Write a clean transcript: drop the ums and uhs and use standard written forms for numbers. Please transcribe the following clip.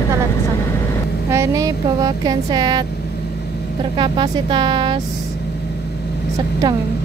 Kita lihat ke sana. Nah, ini bawa genset berkapasitas sedang.